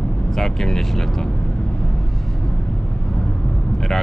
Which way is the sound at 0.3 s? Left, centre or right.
Centre.